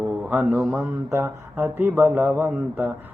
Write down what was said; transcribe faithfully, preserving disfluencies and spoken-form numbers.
Hanumantha అతి బలవంత.